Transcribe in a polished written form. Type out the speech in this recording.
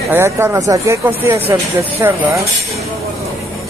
Allá hay carne, o sea, aquí hay costillas de cerdo, ¿eh?